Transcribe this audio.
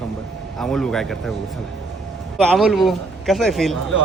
Number. Amol भाऊ काय करताय भाऊ? चला अमोल भाऊ, कसं आहे फील?